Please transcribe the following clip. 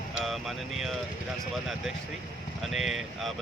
માનનીય વિધાનસભાના અધ્યક્ષશ્રી અને આ.